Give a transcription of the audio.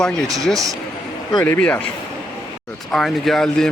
Geçeceğiz. Böyle bir yer. Evet, aynı geldiğim.